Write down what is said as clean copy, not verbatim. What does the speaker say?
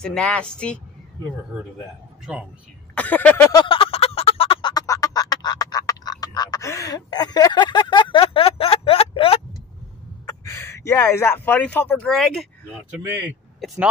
Nasty. Who ever heard of that? What's wrong with you? Yeah, is that funny, Papa Greg? Not to me. It's not.